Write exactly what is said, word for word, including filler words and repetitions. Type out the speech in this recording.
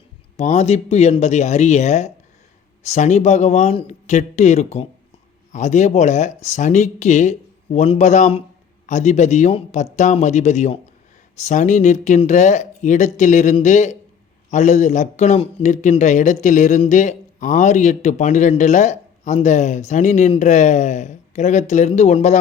பாதிப்பு என்பதை அறிய சனி பகவான் கெட்டு இருக்கும். அதே போல் சனிக்கு ஒன்பதாம் அதிபதியும் பத்தாம் அதிபதியும் சனி நிற்கின்ற இடத்திலிருந்து அல்லது லக்கணம் நிற்கின்ற இடத்திலிருந்து ஆறு எட்டு பன்னிரெண்டில் அந்த சனி நின்ற கிரகத்திலிருந்து ஒன்பதாம்.